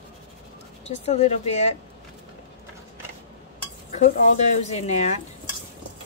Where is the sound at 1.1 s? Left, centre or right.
Left.